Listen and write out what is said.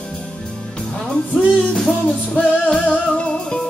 I'm free from a spell.